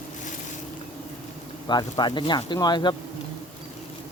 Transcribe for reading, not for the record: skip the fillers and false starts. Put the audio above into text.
ปาดก็ปาดยากๆจังหน่อยครับ